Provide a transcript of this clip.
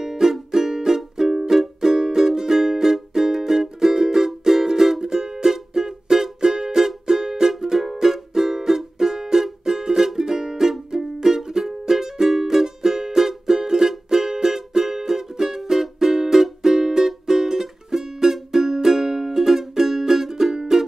(no speech)